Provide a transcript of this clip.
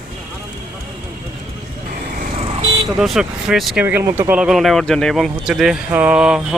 তো দর্শক, fresh chemical মুক্ত কলাগুলো নেওয়ার জন্য এবং হচ্ছে যে